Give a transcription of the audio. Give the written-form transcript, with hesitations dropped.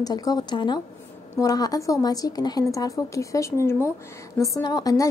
تاع ال corps تاعنا. موراها informatique، نحن نتعرفوا كيفاش نجمو نصنعوا un.